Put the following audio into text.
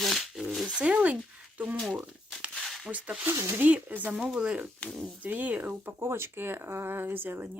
Зелень, тому ось таку дві замовили, дві упаковочки зелені.